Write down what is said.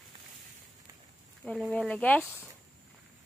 Wele-wele, guys.